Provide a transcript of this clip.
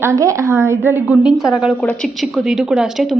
ಹಾಗೆ ಇದರಲ್ಲಿ ಗುಂಡಿನ ಸರಗಳು ಕೂಡ ಚಿಕ್ಕ ಚಿಕ್ಕದು, ಇದು ಕೂಡ ಅಷ್ಟೇ.